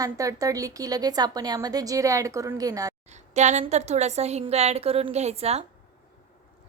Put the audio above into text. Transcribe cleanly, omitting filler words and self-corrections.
तडतडली की लगेच आपण यामध्ये जिरे ॲड करून घेणार. त्यानंतर थोडासा हिंग ॲड करून घ्यायचा.